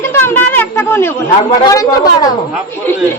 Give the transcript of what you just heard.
কিন্তু আমরা আর এক টাকাও নেবো না। বরঞ্চ বাড়াও।